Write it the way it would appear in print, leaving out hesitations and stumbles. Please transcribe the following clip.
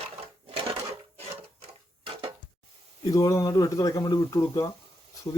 ഇതുപോലെ നന്നായിട്ട് വെട്ടി തിളയ്ക്കാൻ വേണ്ടി വിട്ടു കൊടുക്കുക. ശ്രുതി.